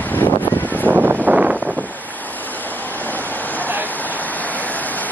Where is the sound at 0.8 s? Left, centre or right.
Right.